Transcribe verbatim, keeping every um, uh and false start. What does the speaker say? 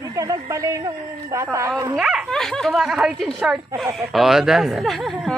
Hindi ka nagbalay nung bata. Oo nga. Kumakahit yung short. Oo, dan.